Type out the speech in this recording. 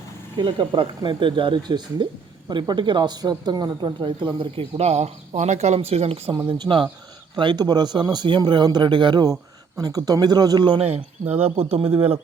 కీలక ప్రకటన అయితే జారీ చేసింది. మరి ఇప్పటికీ రాష్ట్ర వ్యాప్తంగా ఉన్నటువంటి రైతులందరికీ కూడా వానాకాలం సీజన్కి సంబంధించిన రైతు భరోసాను సీఎం రేవంత్ రెడ్డి గారు మనకు 9 రోజుల్లోనే దాదాపు 9,000